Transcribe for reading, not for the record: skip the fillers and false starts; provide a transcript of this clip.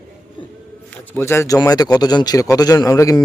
বলছে আজ জমায়েতে কতজন ছিল, কতজন আমরা কি?